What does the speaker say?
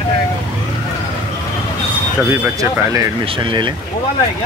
सभी बच्चे पहले एडमिशन ले लें।